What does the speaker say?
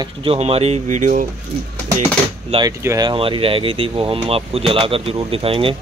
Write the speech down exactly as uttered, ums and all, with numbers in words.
Next जो हमारी video एक लाइट जो है हमारी रह गई थी वो हम आपको जलाकर ज़रूर दिखाएंगे।